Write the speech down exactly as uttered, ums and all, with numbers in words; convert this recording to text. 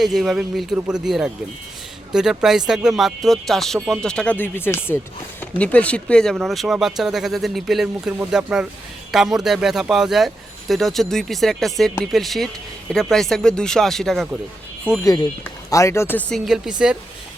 এই যে এইভাবে মিল্কের উপরে দিয়ে রাখবেন। তো এটার প্রাইস থাকবে মাত্র চারশো পঞ্চাশ টাকা দুই পিসের set. Nipple sheet পেয়ে যাবেন। অনেক সময় বাচ্চারা দেখা যায় যে নিপেলের মুখের মধ্যে আপনার কামড় দেয়, ব্যথা পাওয়া যায়। তো এটা হচ্ছে দুই পিসের একটা set nipple sheet, এটা প্রাইস থাকবে দুইশো আশি টাকা করে ফুড গ্রেডের। আর এটা হচ্ছে সিঙ্গেল পিসের।